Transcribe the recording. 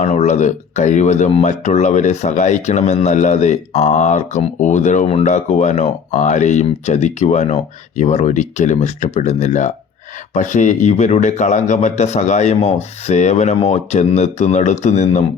ആണുള്ളത്. കഴിവതും മറ്റുള്ളവരെ സഹായിക്കണമെന്നല്ലാതെ ആർക്കും ഉപദ്രവമുണ്ടാക്കുവാനോ ആരെയും ചതിക്കുവാനോ ഇവർ ഒരിക്കലും ഇഷ്ടപ്പെടുന്നില്ല. പക്ഷേ ഇവരുടെ കളങ്കമറ്റ സഹായമോ സേവനമോ ചെന്നെത്തുന്നിടത്തു നിന്നും